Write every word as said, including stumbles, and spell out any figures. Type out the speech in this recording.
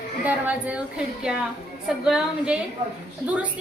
दरवाजे, खिडक्या सगळं म्हणजे दुरुस्ती.